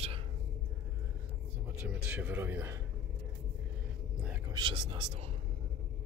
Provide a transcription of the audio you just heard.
Zobaczymy, czy się wyrobimy na jakąś 16.